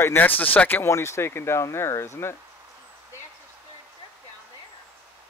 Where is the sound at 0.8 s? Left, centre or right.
Left.